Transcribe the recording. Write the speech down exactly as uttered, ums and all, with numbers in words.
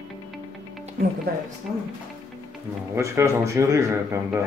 Ну, куда я встану? Ну, очень хорошо, очень рыжая прям, да.